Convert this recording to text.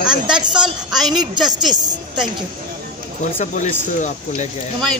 And that's all. I need justice. Thank you. कौन सा police आपको लेके आया? Humayun.